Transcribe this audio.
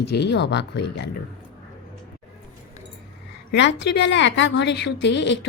নিজেই অবাক হয়ে গেল। রাত্রিবেলা একা ঘরে শুতে একটু।